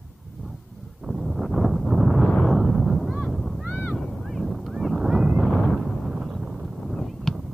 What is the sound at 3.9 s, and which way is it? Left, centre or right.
Fowl, centre.